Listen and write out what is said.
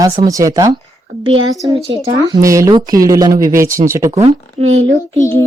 అభ్యాసము చేత అభ్యాసము చేత మేలు కీడులను వివేచించుటకు మేలు కీడులను.